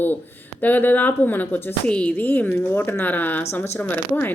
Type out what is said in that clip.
దాదాపు మనకు వచ్చేసి ఇది 1.5 సంవత్సరం వరకు ఆయన.